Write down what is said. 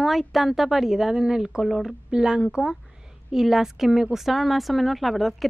No hay tanta variedad en el color blanco y las que me gustaron más o menos, la verdad que